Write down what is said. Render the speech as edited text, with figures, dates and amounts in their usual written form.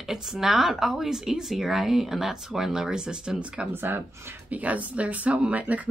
It's not always easy, right? And that's when the resistance comes up, because there's so much, there can